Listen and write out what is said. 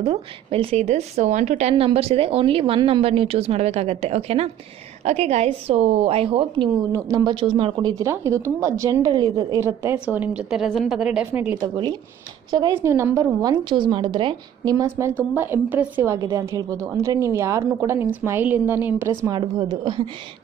We'll see this. So 1 to 10 numbers ಇದೆ. Only one number ನೀವು choose ಮಾಡಬೇಕಾಗತ್ತೆ, ಓಕೆನಾ? Okay guys, so I hope ನೀವು ನಂಬರ್ choose ಮಾಡ್ಕೊಂಡಿದ್ದೀರಾ. ಇದು ತುಂಬ ಜನರಲ್ ಇದು ಇರುತ್ತೆ. ಸೊ ನಿಮ್ಮ ಜೊತೆ ರೆಸನೆಟ್ ಆದರೆ ಡೆಫಿನೆಟ್ಲಿ ತಗೊಳ್ಳಿ. ಸೊ ಗೈಸ್, ನೀವು ನಂಬರ್ 1 ಚೂಸ್ ಮಾಡಿದ್ರೆ ನಿಮ್ಮ ಸ್ಮೈಲ್ ತುಂಬ ಇಂಪ್ರೆಸಿವ್ ಆಗಿದೆ ಅಂತ ಹೇಳ್ಬೋದು. ಅಂದರೆ ನೀವು ಯಾರನ್ನೂ ಕೂಡ ನಿಮ್ಮ ಸ್ಮೈಲಿಂದನೇ ಇಂಪ್ರೆಸ್ ಮಾಡ್ಬೋದು.